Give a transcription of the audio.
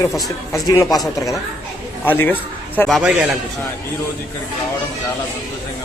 First డివిజన్లో pass అవుతారు కదా, all the best sir. బాబాయ్గా ఎలా అనిపించింది? ఈ రోజు ఇక్కడికి రావడం చాలా సంతోషంగా.